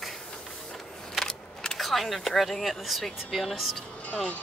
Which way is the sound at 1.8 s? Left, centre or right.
Centre.